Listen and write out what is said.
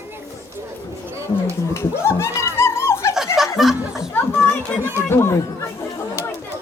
Що може бути так? Думай.